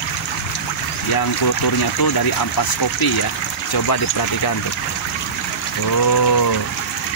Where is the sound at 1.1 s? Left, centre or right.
Left.